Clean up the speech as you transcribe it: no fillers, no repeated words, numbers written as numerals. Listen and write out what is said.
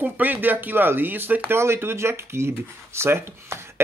Compreender aquilo ali, isso tem que ter uma leitura de Jack Kirby, certo?